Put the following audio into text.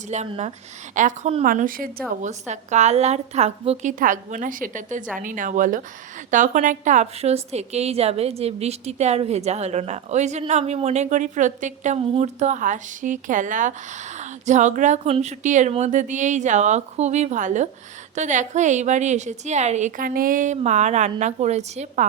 ভিজলাম না। এখন মানুষের যা অবস্থা, কাল আর থাকবো কি থাকবো না সেটা তো জানি না বলো। তখন একটা আফসোস থেকেই যাবে যে বৃষ্টিতে আর ভেজা হলো না। ওই জন্য আমি মনে করি প্রত্যেকটা মুহূর্ত হাসি, খেলা, ঝগড়া, খুনসুটি এর মধ্যে দিয়েই যাওয়া খুবই ভালো। তো দেখো এইবারই এসেছি, আর এখানে মা রান্না করেছে।